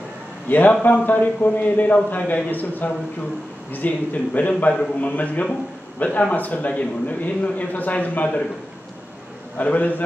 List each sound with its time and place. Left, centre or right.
0.5 s a man's voice: left
9.6 s a man's voice: left